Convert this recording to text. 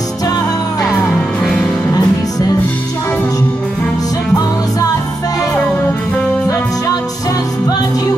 And he says, "Judge, suppose I fail." The judge says, "But you